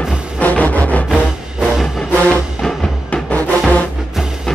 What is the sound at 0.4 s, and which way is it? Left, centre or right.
Music, left.